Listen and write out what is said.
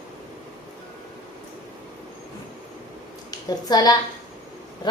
तर चला.